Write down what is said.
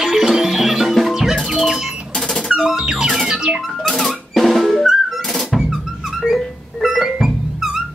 (no speech)